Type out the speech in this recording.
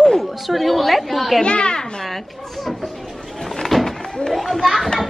Oeh, een soort heel labboek hebben jullie gemaakt. Vandaag.